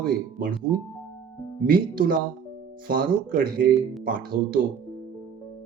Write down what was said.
म्हणून मी तुला फारोकडे पाठवतो.